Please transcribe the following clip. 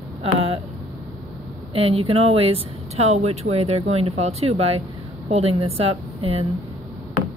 And you can always tell which way they're going to fall too by holding this up and